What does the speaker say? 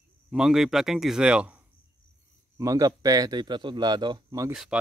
Manga aí pra quem quiser, ó. Manga perto aí pra todo lado, ó. Manga espada.